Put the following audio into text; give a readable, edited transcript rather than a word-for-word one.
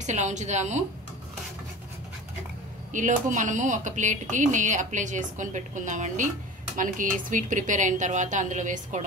ఇలా ఉంచుదాము. ఈలోపు మనము ఒక ప్లేట్కి నెయ్యి అప్లై చేసుకొని పెట్టుకుందామండి. మనకి స్వీట్ ప్రిపేర్ అయిన తర్వాత అందులో వేసుకోవడం.